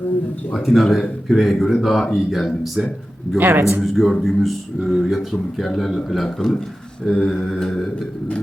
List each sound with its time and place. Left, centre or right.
0.6 s speech: centre
3.5 s a man's voice: right
3.8 s speech: centre
6.2 s speech: centre